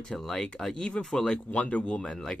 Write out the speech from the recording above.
Like even for like Wonder Woman, like.